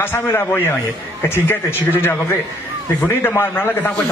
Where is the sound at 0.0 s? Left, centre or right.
Left.